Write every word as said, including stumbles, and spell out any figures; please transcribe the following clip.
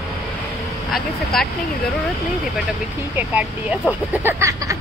आगे से काटने की जरूरत नहीं थी, बट अभी ठीक है, काट दिया तो।